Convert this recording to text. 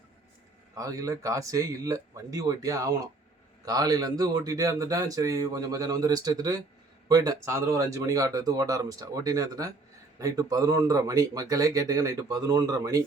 காலையில் காசே இல்லை, வண்டி ஓட்டியே ஆகணும். காலையிலேருந்து ஓட்டிகிட்டே இருந்துட்டேன். சரி, கொஞ்சம் மத்தியானம் வந்து ரெஸ்ட் எடுத்துகிட்டு போயிட்டேன். சாயந்தரம் ஒரு 5 மணிக்கு ஆட்டோ எடுத்து ஓட்ட ஆரம்பிச்சிட்டேன். ஓட்டினே இருந்துட்டேன். நைட்டு 11:30 மணி. மக்களே கேட்டுங்க, நைட்டு 11:30 மணி.